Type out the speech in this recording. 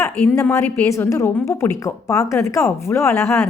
இந்த மாதிரி பிளேஸ் வந்து ரொம்ப பிடிக்கும். பார்க்குறதுக்கு அவ்வளோ அழகாக.